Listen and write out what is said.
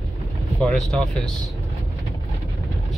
Forest office.